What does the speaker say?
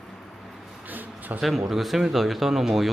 자세히 모르겠습니다. 일단은 뭐.